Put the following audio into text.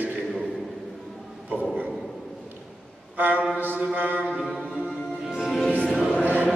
Powołania. Pan z wami.